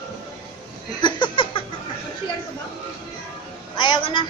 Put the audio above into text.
Mag-CR ka ba? Ayaw ko na.